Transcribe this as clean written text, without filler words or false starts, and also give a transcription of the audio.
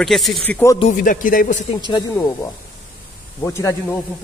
Porque se ficou dúvida aqui, daí você tem que tirar de novo, ó. Vou tirar de novo um